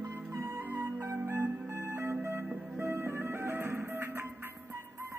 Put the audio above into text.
(no speech)